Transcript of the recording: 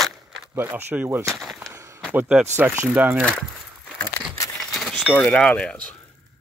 But I'll show you what that section down there started out as.